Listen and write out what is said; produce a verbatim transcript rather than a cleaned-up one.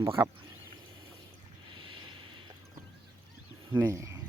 บ่ครับ นี่